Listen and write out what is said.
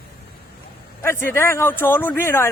เอ้ยสีแดงเอาโชว์รุ่นพี่หน่อย